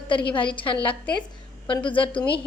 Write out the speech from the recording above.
तर ही भाजी छान लागतेच, परंतु जर तुम्ही